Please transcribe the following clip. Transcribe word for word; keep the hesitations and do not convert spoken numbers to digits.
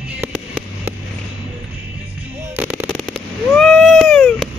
Woo!